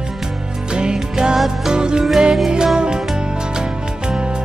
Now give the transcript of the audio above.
Thank God for the radio.